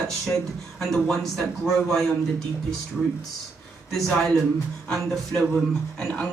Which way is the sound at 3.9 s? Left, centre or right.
Centre.